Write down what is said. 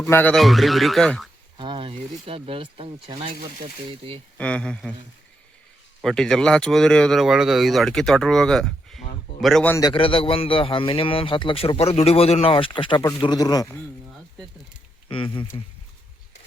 ಮ್ಯಾಗ ಅದಾವಲ್ರಿ ಹಿರಿಕಾಯಿ. ಹಾ, ಹೀರಿಕಾಯಿ ಬೆಳೆಸ್ದಂಗೆ ಚೆನ್ನಾಗಿ ಬರ್ತೈತಿ ರೀ. ಹ್ಞೂ ಹ್ಞೂ ಹ್ಞೂ ಒಟ್ಟು ಇದೆಲ್ಲ ಹಚ್ಬೋದು ರೀ ಅದ್ರ ಒಳಗೆ, ಇದು ಅಡ್ಕೆ ತೋಟದೊಳಗೆ. ಮಾಡ್ಕೊ. ಬರೀ ಒಂದು ಎಕರೆದಾಗ ಒಂದು ಮಿನಿಮಮ್ ಒಂದು 10 ಲಕ್ಷ ರೂಪಾಯಿ ದುಡಿಬೋದು ನಾವು, ಅಷ್ಟು ಕಷ್ಟಪಟ್ಟು ದುಡಿದ್ರು. ಆಗ್ತೈತ್ರಿ. ಹ್ಞೂ ಹ್ಞೂ ಹ್ಞೂ.